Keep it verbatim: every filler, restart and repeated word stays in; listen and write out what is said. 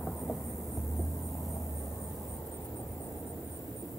(no speech)